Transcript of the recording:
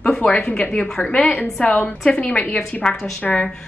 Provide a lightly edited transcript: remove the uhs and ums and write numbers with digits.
before I can get the apartment. And so Tiffany, my EFT practitioner,